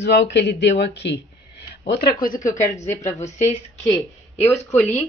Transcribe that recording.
Visual que ele deu aqui. Outra coisa que eu quero dizer pra vocês que eu escolhi.